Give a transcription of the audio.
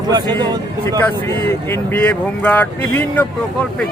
Shikshashree, NBF, home guard বিভিন্ন প্রকল্পে।